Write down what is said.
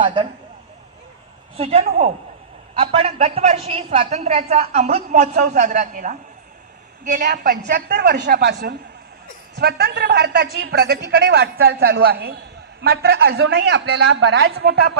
वादन. सुजन हो, आपण गतवर्षी स्वातंत्र्याचा अमृत महोत्सव साजरा केला. गेल्या 75 वर्षापासून स्वतंत्र भारताची प्रगतीकडे वाटचाल चालू आहे, मात्र अजूनही आपल्याला बराच मोठा.